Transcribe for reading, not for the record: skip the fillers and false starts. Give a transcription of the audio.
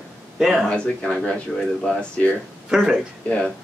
Yeah. I'm Isaac, and I graduated last year. Perfect. Yeah.